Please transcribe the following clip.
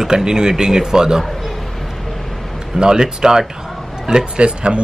Continue eating it further. Now let's test Hamoor